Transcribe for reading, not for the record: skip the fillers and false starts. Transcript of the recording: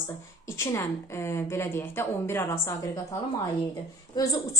2 ilə belə deyək də 11 arası aqreqat halı maye idi. Özü.